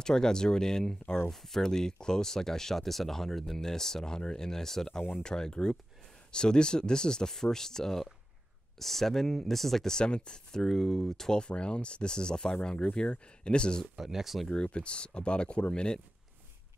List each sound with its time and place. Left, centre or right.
0.0 s speech: centre
1.3 s speech: centre
9.9 s speech: left
11.4 s speech: left
13.9 s speech: centre
14.5 s speech: left